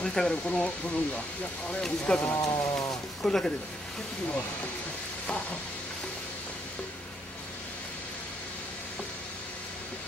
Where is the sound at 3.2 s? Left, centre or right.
Centre.